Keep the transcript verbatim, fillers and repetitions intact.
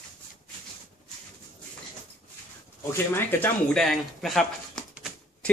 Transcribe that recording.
โอเคไหมกับเจ้าหมูแดงนะครับ